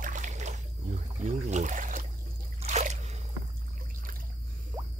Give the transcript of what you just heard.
Dướng cái quần.